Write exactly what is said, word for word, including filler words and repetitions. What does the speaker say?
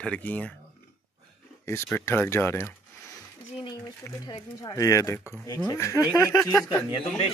ठरकी हैं, इस पे ठड़क जा रहे हैं। जी नहीं, मुझ पे कोई ठरक नहीं जा। ये देखो। एक सेकंड, एक एक चीज करनी है तुमने।